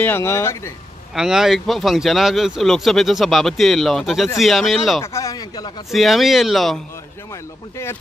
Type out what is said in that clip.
हांगा एक फंक्शनाक लोकसभेचो सभापती येयल्लो, तशेंच सीएम येयल्लो, सीएमय येयल्लो. पूण ते.